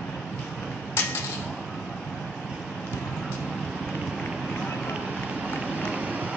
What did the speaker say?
(no speech)